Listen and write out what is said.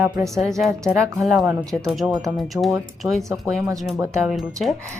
આપણે જરાક હલાવવાનું છે. તો જુઓ, તમે જોઈ શકો એમ જ મેં બતાવેલું છે.